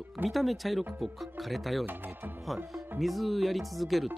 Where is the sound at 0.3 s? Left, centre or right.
Centre.